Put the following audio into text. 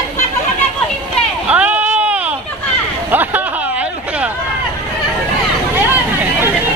আহি থাকা।